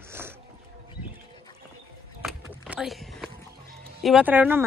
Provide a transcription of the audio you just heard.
Ay. Iba a traer una.